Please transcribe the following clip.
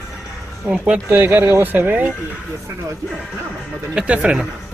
Un puente de carga USB. Y el freno aquí no, nada más, no tenía Este freno.